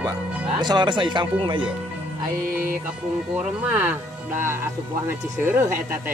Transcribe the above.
Bah. Saleresna ieu kampungna ieu. Ai kapungkur mah da asup wahna Ciseureuh eta teh.